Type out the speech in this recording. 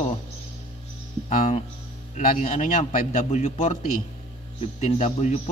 Ang laging ano niya, 5W40, 15W40.